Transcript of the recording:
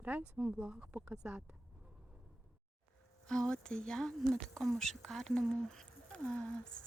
Постараюсь вам в влогах показати. А от і я на такому шикарному.